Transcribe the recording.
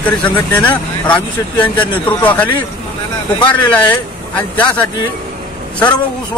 शेतकरी संघटनेनं राजू शेट्टी यांच्या नेतृत्वाखाली पुकारलेला आहे आणि त्यासाठी सर्व ऊस.